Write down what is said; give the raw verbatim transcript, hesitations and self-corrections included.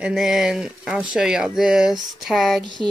And then I'll show y'all this tag here.